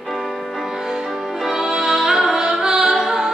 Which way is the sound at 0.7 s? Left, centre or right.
Centre.